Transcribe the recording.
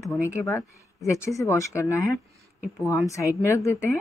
धोने के बाद इसे अच्छे से वॉश करना है। ये पोहा हम साइड में रख देते हैं।